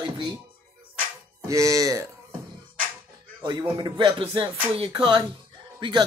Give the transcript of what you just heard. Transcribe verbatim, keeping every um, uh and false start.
B. Yeah. Oh, you want me to represent for you, Cardi? We got